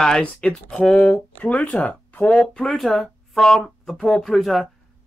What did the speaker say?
Guys, it's Paul Pluta. Paul Pluta from the Paul Pluta.